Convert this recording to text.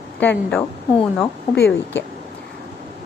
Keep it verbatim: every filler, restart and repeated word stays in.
രണ്ടോ മൂന്നോ ഉപയോഗിക്കാം.